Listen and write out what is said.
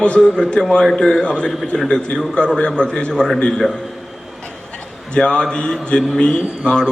കൃത്യമായിട്ട് അവതരിപ്പിച്ചിട്ടുണ്ട്. തിരൂർക്കാരോട് ഞാൻ പ്രത്യേകിച്ച് പറയേണ്ടിയില്ല. ജാതി, ജന്മി, നാട്.